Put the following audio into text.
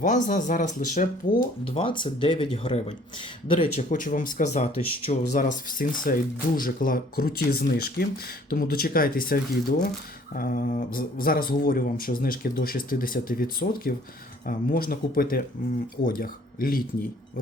Ваза зараз лише по 29 гривень. До речі, хочу вам сказати, що зараз в Сінсей дуже круті знижки, тому дочекайтеся відео. Зараз говорю вам, що знижки до 60%. Можна купити одяг літній.